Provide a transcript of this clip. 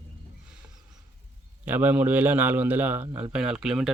53,444 kilometre.